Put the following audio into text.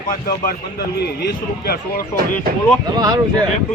5, 10, 12, 15, 20, 20 રૂપિયા, 1620 બોલો. સારું છે.